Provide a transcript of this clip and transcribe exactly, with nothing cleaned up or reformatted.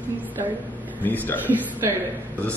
You start. Me start. You start it. This